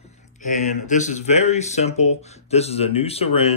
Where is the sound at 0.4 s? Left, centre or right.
Left.